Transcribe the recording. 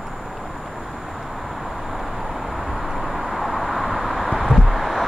(no speech)